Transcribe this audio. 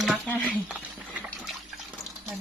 มักง่าย